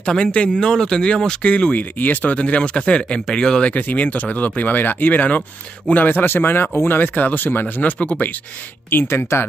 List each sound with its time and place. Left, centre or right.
0.0 s speech: centre
1.4 s speech: left
2.3 s speech: left
3.8 s speech: left
6.2 s speech: left
7.6 s speech: left
8.9 s speech: left